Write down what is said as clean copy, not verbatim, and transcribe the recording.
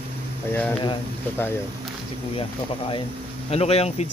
Ayan, dito tayo. Si Kuya, papakain. Ano kayang feeds?